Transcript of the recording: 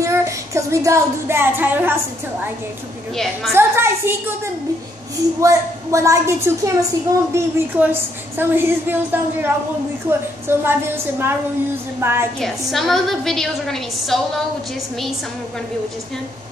Because we gotta do that at Tyler's house until I get a computer. Yeah, sometimes he gonna be, when I get two cameras, he gonna be record some of his videos down there. I'm gonna record some of my videos in my room using my computer. Yeah, some of the videos are gonna be solo with just me. Some are gonna be with just him.